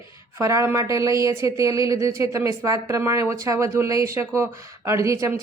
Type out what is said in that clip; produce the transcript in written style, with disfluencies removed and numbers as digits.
ફરાળ માટે લઈએ છીએ તે લઈ લીધું છે. તમે સ્વાદ પ્રમાણે ઓછા વધુ લઈ શકો. અડધી ચમચી.